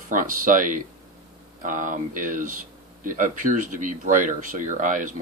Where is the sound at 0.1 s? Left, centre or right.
Right.